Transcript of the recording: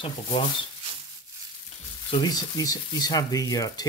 Simple gloves. So these have the